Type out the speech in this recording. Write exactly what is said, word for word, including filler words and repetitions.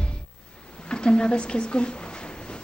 Artem Rabeschi is gone.